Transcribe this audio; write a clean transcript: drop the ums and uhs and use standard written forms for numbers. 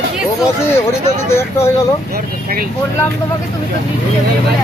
ও মাসি, হরিতকি তো একটা হয়ে গেল। বললাম তোমাকে, তুমি তো নিচ্ছে।